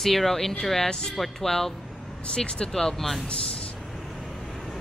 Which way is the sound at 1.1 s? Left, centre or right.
Centre.